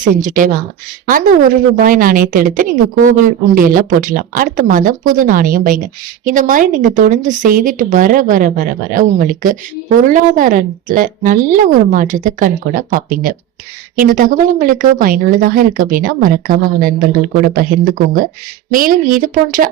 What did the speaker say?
செஞ்சுட்டே வாங்க. அந்த ₹1 நாணயத்தை எடுத்து நீங்க கோவில் உண்டியல்ல போட்டுடலாம். அடுத்த மாதம் புது நாணயம் வைங்க. இந்த மாதிரி நீங்க தொடர்ந்து செய்துட்டு வர வர வர வர உங்களுக்கு பொருளாதாரத்துல நல்ல ஒரு மாற்றத்தை கண் கூட பார்ப்பீங்க. இந்த தகவல் உங்களுக்கு பயனுள்ளதாக இருக்கு அப்படின்னா மறக்காம உங்க நண்பர்கள் கூட பகிர்ந்துக்கோங்க. மேலும் இது போன்ற